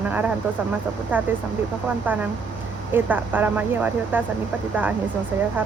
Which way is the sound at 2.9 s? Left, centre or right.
Centre.